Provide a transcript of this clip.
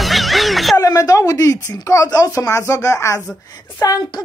Elemede ọwụ dị iti nke ọsọ m azọ gị azụ. Sa.